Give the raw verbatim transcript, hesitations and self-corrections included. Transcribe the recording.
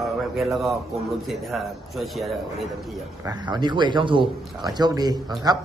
แม่เพชรแล้วก็กลุ่มลุมศิษย์ห้าช่วยเชียร์ด้วยวันนี้เต็มที่ครับ อ่าวันนี้คู่เอกช่องทูขอโชคดีขอบคุณครับ